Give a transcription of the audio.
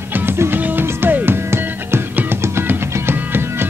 Seal his fate.